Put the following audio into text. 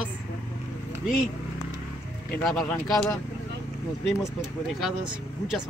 Y en la barrancada nos vimos perjudicados muchas.